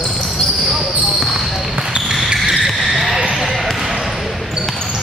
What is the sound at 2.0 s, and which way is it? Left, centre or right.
Basketball bounce, centre.